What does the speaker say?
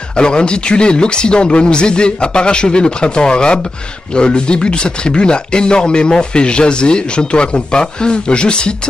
Alors intitulé « L'Occident doit nous aider à parachever le printemps arabe », le début de cette tribune a énormément fait jaser, je ne te raconte pas. Je cite.